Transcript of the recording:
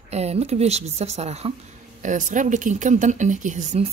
ما كبيرش بزاف صراحة، صغير، ولكن كنظن انه كيهز من.